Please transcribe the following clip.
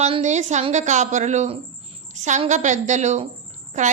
మంది సంఘ కాపరులు, సంఘ పెద్దలు.